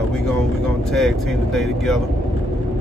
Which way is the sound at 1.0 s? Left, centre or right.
Centre.